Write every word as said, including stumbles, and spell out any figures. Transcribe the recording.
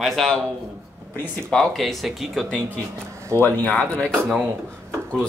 Mas a, o, o principal, que é esse aqui, que eu tenho que pôr alinhado, né? Que senão cruzar.